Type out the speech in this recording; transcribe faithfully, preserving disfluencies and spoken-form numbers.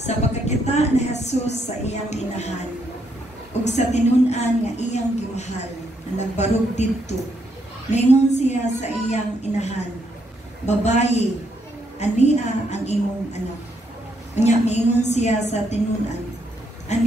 Sa pagkakita ni Jesus sa iyang inahan ug sa tinun-an nga iyang gimahal na nagbarog didto, mingon siya sa iyang inahan, "Babayi, ania ang imong anak." Unya miingon siya sa tinun-an,